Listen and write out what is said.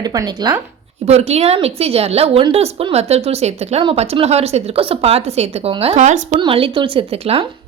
Ready பண்ணிக்கலாம். இப்போ ஒரு க்ளீனான மிக்ஸி ஜாரில் 1.5 ஸ்பூன் வத்தல் தூள் சேர்த்துக்கலாம். நம்ம பச்சை மிளகாய் சேர்த்துருக்கோம், ஸோ பார்த்து சேர்த்துக்கோங்க. 1/4 ஸ்பூன் மல்லித்தூள் சேர்த்துக்கலாம்.